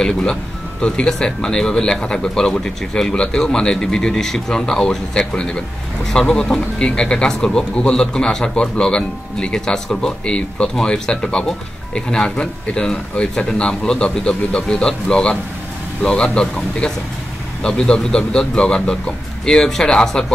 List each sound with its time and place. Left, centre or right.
0.0 s speech: centre